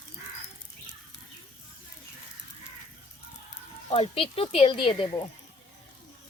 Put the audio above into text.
অল্প একটু তেল দিয়ে দেব।